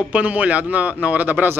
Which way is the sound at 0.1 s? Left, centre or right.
Right.